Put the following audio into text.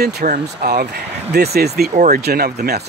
In terms of this is the origin of the message.